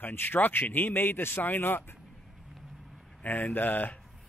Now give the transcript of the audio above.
Construction. He made the sign up. And